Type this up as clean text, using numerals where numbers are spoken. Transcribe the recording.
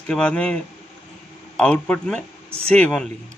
उसके बाद में आउटपुट में सेव ओनली।